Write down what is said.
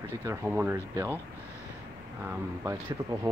Particular homeowner's bill. But a typical